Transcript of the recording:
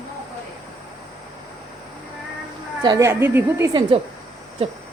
ચાલ, આ દીદી હુતી છે ને, જો જો.